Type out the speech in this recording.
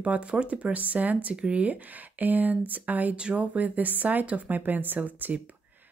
About 40% degree, and I draw with the side of my pencil tip.